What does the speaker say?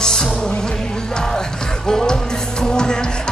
Så illa om du får den.